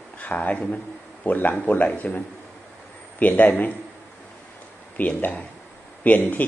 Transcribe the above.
ขาใช่ไหมปวดหลังปวดไหล่ใช่ไหม เปลี่ยนได้ไหม เปลี่ยนได้ เปลี่ยนที่